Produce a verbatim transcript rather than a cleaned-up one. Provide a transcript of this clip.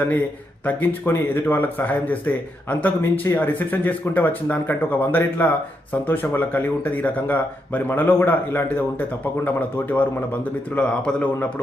దాన్ని తగ్గించుకొని ఎదుటి వాళ్ళకి సహాయం చేస్తే అంతకు మించి ఆ రిసెప్షన్ చేసుకుంటే వచ్చిన దానికంటే ఒక వంద రెట్ల సంతోషం వాళ్ళకి కలిగి ఉంటుంది. ఈ రకంగా మరి మనలో కూడా ఇలాంటిది ఉంటే తప్పకుండా మన తోటివారు, మన బంధుమిత్రుల ఆపదలో ఉన్నప్పుడు.